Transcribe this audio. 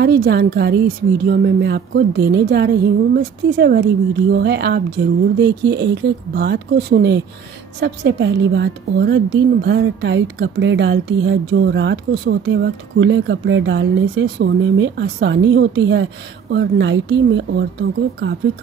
सारी जानकारी इस वीडियो में मैं आपको देने जा रही हूँ। मस्ती से भरी वीडियो है, आप ज़रूर देखिए, एक एक बात को सुने। सबसे पहली बात, औरत दिन भर टाइट कपड़े डालती है, जो रात को सोते वक्त खुले कपड़े डालने से सोने में आसानी होती है और नाइटी में औरतों को काफ़ी।